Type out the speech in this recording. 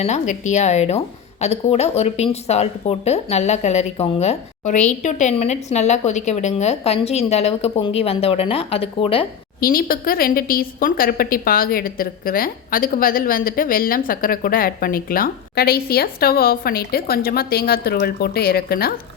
இல்லைன்னா கெட்டியாக ஆகிடும். அது கூட ஒரு பிஞ்ச் சால்ட் போட்டு நல்லா கிளறிக்கோங்க. ஒரு 8 to 10 minutes நல்லா கொதிக்க விடுங்க. கஞ்சி இந்த அளவுக்கு பொங்கி வந்த உடனே அது கூட இனிப்புக்கு 2 டீஸ்பூன் கருப்பட்டி பாகு எடுத்துருக்கிறேன். அதுக்கு பதில் வந்துட்டு வெல்லம் சர்க்கரை கூட ஆட் பண்ணிக்கலாம். கடைசியாக ஸ்டவ் ஆஃப் பண்ணிவிட்டு கொஞ்சமாக தேங்காய் துருவல் போட்டு இறக்குனா.